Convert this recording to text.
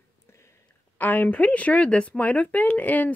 I'm pretty sure this might have been in